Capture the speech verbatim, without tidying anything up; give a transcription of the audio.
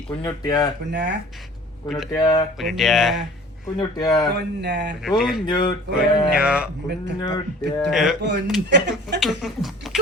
കുഞ്ഞുട്ടിയ. കുഞ്ഞാ. കുഞ്ഞുട്ടിയ. കുഞ്ഞുട്ടിയാ. കുഞ്ഞുട്ടിയ. പൊന്നെ. കുഞ്ഞുട്ടിയ. കുഞ്ഞു. കുഞ്ഞുട്ടിയ. പൊന്നെ.